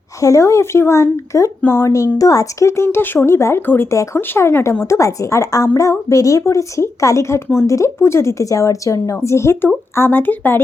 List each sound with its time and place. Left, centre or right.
0.2 s speech: left
2.1 s speech: left